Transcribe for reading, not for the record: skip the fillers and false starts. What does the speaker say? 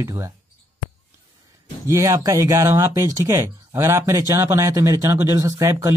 हुआ। ये है आपका 11वां पेज, ठीक है। अगर आप मेरे चैनल पर नए हैं तो मेरे चैनल को जरूर सब्सक्राइब कर।